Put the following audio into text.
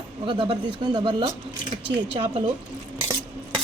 ఒక దబర తీసుకుని దబర్లో పచ్చి చేపలు.